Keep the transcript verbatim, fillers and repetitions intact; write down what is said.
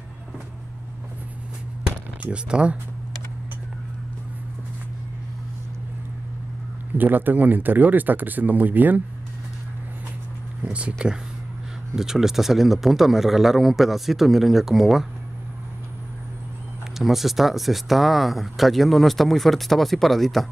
Aquí está. Yo la tengo en interior y está creciendo muy bien. Así que, de hecho, le está saliendo punta. Me regalaron un pedacito y miren ya cómo va. Además está, se está cayendo, no está muy fuerte, estaba así paradita.